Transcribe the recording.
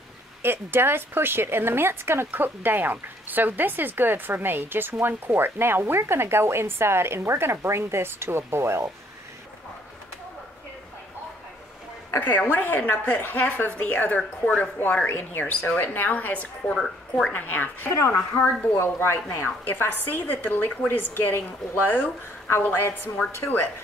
It does push it, and the mint's going to cook down. So this is good for me, just 1 quart. Now we're going to go inside and we're going to bring this to a boil. Okay, I went ahead and I put half of the other quart of water in here, so it now has a quart and a half. I put it on a hard boil right now. If I see that the liquid is getting low, I will add some more to it.